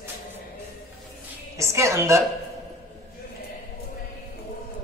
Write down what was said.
इसके अंदर।